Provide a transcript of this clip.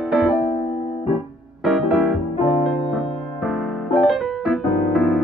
(no speech)